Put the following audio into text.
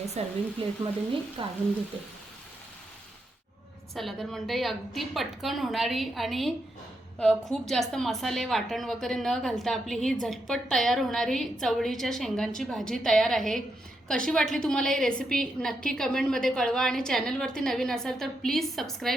Serving प्लेटमध्ये मी काढून घेते. चला तर मंडळी, अगदी पटकन होणारी आणि खूप जास्त मसाले वाटण वगैरे न घालता आपली ही झटपट तयार होणारी चवळीच्या शेंगांची भाजी तयार आहे. कशी वाटली तुम्हाला ही रेसिपी नक्की कमेंटमध्ये कळवा आणि चॅनलवरती नवीन असाल तर प्लीज सबस्क्राईब.